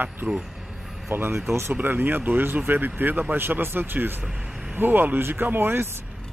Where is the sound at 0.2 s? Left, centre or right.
Right.